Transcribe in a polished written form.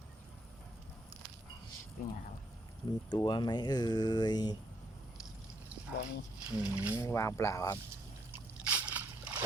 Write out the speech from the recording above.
เป็นไงครับ มีตัวไหมเอ่ย บ่มี วางเปล่าครับ